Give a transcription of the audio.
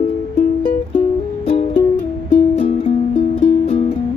(no speech)